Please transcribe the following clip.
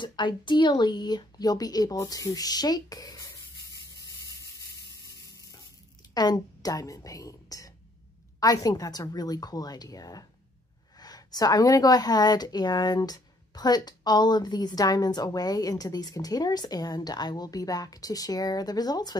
Ideally, you'll be able to shake and diamond paint. I think that's a really cool idea. So I'm going to go ahead and put all of these diamonds away into these containers, and I will be back to share the results with